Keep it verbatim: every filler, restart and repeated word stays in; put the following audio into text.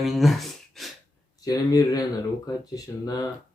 Minler. Jeremy Renner bu kaç yaşında?